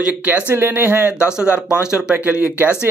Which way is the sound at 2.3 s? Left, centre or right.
Right.